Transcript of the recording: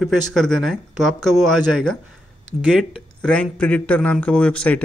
Paste कर देना है, तो आपका वो आ जाएगा। Gate rank predictor नाम का वो वेबसाइट।